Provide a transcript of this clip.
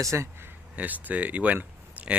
Y bueno.